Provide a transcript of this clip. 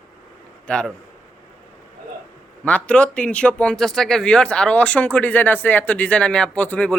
দারুণ, মাত্র 350 টাকা ভিউয়ার্স। আরও অসংখ্য ডিজাইন আছে, এত ডিজাইন আমি প্রথমেই বলে।